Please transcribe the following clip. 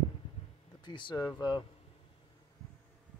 The piece of